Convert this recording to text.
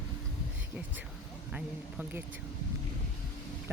시계초 아니 번개초.